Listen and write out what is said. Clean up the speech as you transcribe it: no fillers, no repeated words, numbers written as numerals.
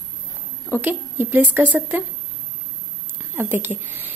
Okay, ये place कर सकते हैं। अब देखिए।